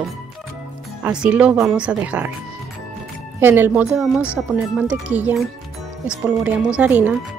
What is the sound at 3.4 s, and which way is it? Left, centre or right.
Speech, centre.